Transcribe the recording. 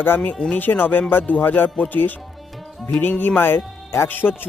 আগামী 19শে নভেম্বর 2025 ভিরিঙ্গি মায়ের 144